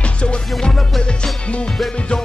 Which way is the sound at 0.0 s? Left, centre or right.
Left.